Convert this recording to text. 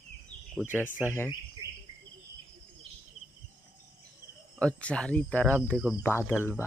कुछ ऐसा है। और चारों तरफ देखो बादल।